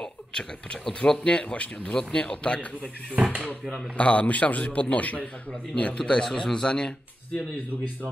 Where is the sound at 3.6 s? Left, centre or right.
Centre.